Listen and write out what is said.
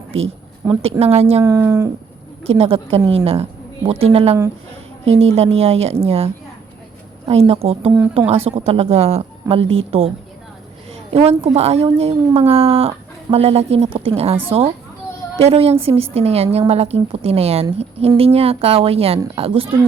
Muntik na nga niyang kinagat kanina. Buti na lang hinila niyaya niya. Ay nako, tong aso ko talaga maldito. Iwan ko ba ayaw niya yung mga malalaki na puting aso? Pero yung si Misty na yan, yung malaking puti na yan, hindi niya kaaway yan. Gusto niya.